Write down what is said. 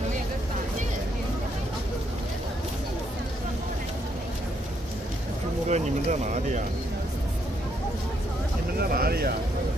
哥，你们在哪里啊？你们在哪里啊？